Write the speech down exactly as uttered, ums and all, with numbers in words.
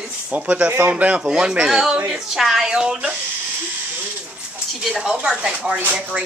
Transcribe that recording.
Won't put that phone down for one minute. My oldest child. She did the whole birthday party decoration.